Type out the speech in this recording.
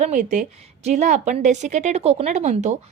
मिळते, जिला आपण डेसिकेटेड कोकोनट म्हणतो.